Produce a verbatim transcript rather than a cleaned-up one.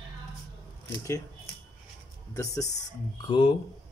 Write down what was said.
Okay, this is go.